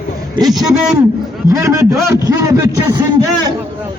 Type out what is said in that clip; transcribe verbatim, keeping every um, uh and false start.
iki bin yirmi dört yılı bütçesinde.